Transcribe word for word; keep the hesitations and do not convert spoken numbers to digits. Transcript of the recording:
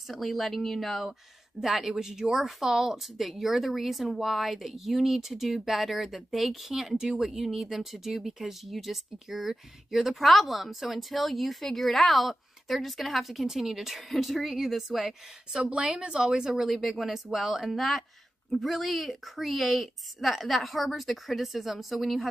Constantly letting you know that it was your fault, that you're the reason why, that you need to do better, that they can't do what you need them to do because you just, you're, you're the problem. So until you figure it out, they're just gonna have to continue to treat you this way. So blame is always a really big one as well. And that really creates, that, that harbors the criticism. So when you have